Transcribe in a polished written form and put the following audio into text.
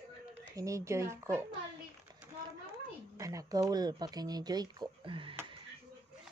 Ini Joico. Anak gaul pakainya Joico.